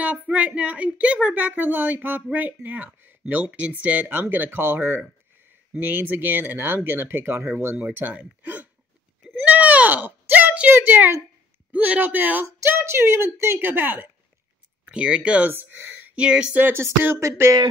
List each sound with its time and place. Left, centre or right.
0.0 s speech: right
5.8 s speech: right
8.1 s speech: right
9.3 s a sound: right
11.7 s speech: right
12.6 s speech: right
14.9 s speech: centre
15.5 s speech: right
16.2 s speech: centre
16.5 s speech: right
17.2 s a sound: right